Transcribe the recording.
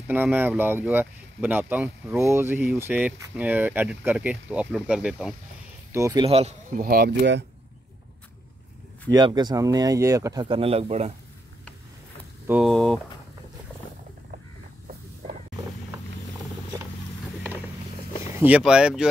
इतना मैं व्लॉग जो है बनाता हूँ, रोज़ ही उसे एडिट करके तो अपलोड कर देता हूँ। तो फ़िलहाल वहाब जो है ये आपके सामने है, ये इकट्ठा करने लग पड़ा। तो ये पाइप जो